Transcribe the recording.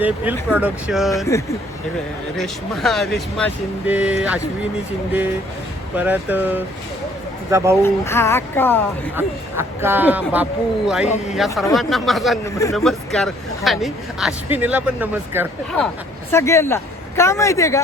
Film production, Reshma Shinde, Ashwini Shinde, परत तुझा भाऊ. हा, अक्का. अक्का, बापू, आई या सर्वांना माझा नमस्कार आणि अश्विनीला पण नमस्कार. हा, सगळ्यांना. का माहितीये का?